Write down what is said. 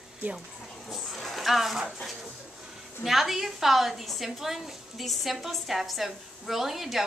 Yeah. Now that you've followed these simple steps of rolling your dough